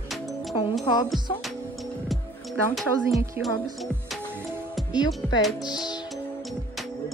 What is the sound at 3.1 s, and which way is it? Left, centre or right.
Speech, centre.